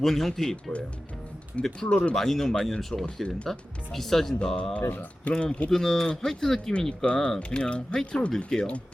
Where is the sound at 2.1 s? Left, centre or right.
Centre.